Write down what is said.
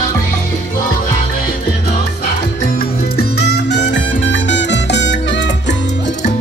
Víbora venenosa.